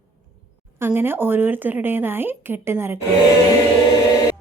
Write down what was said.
അങ്ങനെ ഓരോരുത്തരുടേതായി കെട്ട് നിറക്കുകയാണ്.